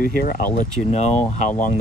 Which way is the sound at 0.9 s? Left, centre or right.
Left.